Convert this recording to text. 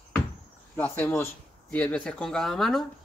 Lo hacemos 10 veces con cada mano.